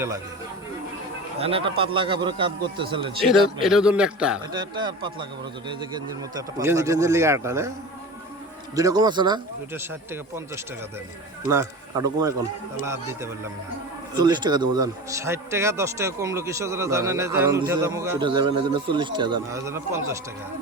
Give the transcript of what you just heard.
লাগে। এখানে একটা পাতলা কাপড়ের কাম করতেছিলেন। এটার জন্য একটা। এটা একটা আর পাতলা কাপড়ের জন্য এই যে গেঞ্জির মতো একটা পাতলা। গেঞ্জি টেঞ্জির লিগে একটা না? দুইটা কম আছে না? দুইটা 60 টাকা, 50 টাকা দেন। না, আরো কমায় কোন। তাহলে আর দিতে পারলাম না। 40 টাকা দেবো জান। 60 টাকা, 10 টাকা কমলো কিসের জন্য জানেন? এই যে উঠে যাবো। উঠে যাবেন, এই জন্য 40 টাকা জান। ওই জন্য 50 টাকা।